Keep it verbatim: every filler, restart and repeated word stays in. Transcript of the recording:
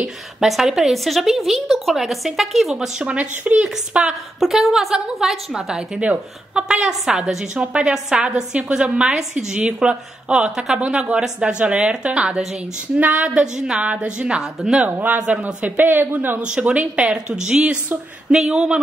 Mas fale pra ele: seja bem-vindo, colega, senta aqui, vamos assistir uma Netflix, pá. Porque aí o Lázaro não vai te matar, entendeu? Uma palhaçada, gente, uma palhaçada, assim, a coisa mais ridícula. Ó, tá acabando agora a Cidade Alerta. Nada, gente, nada de nada de nada. Não, Lázaro não foi pego, não, não chegou nem perto disso, nenhuma.